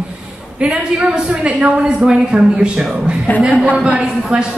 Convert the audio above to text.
In an empty room, assuming that no one is going to come to your show. And then Warm Bodies and Flesh.